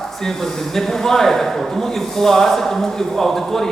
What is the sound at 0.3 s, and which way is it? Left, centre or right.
Speech, centre.